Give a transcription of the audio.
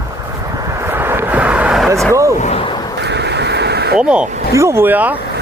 Let's go. 어머, 이거 뭐야?